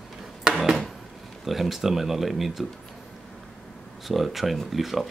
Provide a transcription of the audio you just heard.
Now, the hamster might not like me to, so I'll try and lift up.